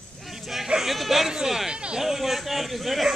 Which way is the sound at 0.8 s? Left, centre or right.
Centre.